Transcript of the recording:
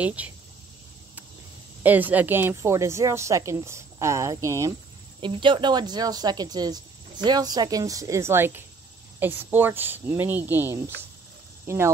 Is a game for the 0 seconds game. If you don't know what 0 seconds is, 0 seconds is like a sports mini games. You know,